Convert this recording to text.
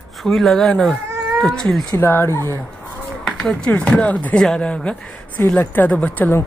सुई लगा है ना तो चिलचिला रही है, तो चिड़चिड़ा होते जा रहा होगा। सुई लगता है तो बच्चा लोग।